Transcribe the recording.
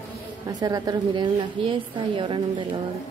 Hace rato los miré en una fiesta y ahora en un velorio.